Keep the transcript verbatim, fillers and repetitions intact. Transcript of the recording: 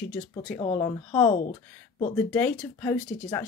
Just put it all on hold. But the date of postage is actually